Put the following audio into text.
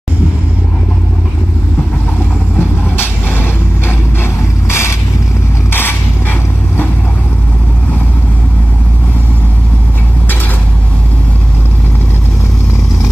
(no speech)